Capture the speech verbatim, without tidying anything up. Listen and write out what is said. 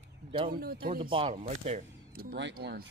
Down toward the bottom, right there. The bright orange.